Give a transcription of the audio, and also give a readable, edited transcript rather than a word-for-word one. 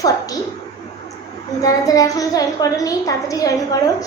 40। যারা যারা এখনও জয়েন করোনি, তাড়াতাড়ি জয়েন করো।